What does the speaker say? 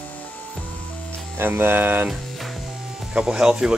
And then a couple healthy